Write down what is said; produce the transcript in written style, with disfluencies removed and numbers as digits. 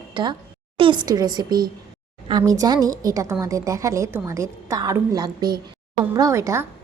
একটা tasty recipe. আমি জানি এটা তোমাদের দেখালে তোমাদের দারুণ লাগবে, তোমরাও এটা।